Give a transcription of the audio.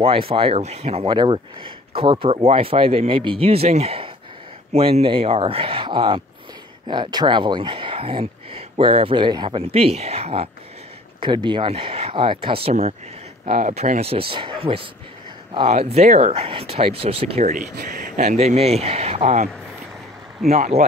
Wi-Fi or whatever corporate Wi-Fi they may be using when they are traveling and wherever they happen to be. Could be on customer premises with their types of security, and they may not